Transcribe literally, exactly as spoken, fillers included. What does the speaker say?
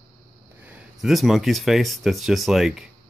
So this monkey's face that's just like